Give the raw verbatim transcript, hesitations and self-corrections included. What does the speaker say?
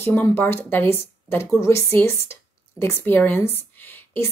Human part that is that could resist the experience is.